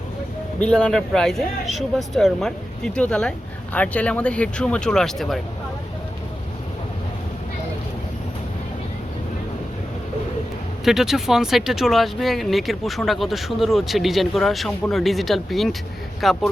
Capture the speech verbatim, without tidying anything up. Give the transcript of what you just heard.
Bilal এন্টারপ্রাইজে Subhash tower তৃতীয় তলায়। আর চাইলে আমাদের হেডরুমও চলে আসতে পারে। তো এটা হচ্ছে ফ্রন্ট সাইডটা চলে আসবে। নেকের পোর্শনটা কত সুন্দর হচ্ছে ডিজাইন করা, সম্পূর্ণ ডিজিটাল প্রিন্ট কাপড়।